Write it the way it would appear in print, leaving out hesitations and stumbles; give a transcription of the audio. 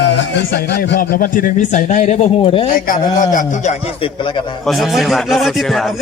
มีใส่ในพร้อมรางวัลที่หนึ่งมีใส่ในได้บ่ฮู้เด้อ ให้การอนุเคราะห์จากทุกอย่าง20กันแล้วกันนะ คนส่งเสียงหวาน รางวัลที่ คนส่งเสียงหวาน